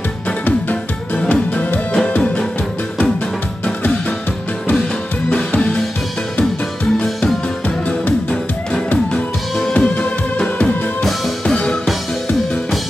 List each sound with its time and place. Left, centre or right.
0.5 s music: left
5.5 s music: left
9.8 s music: left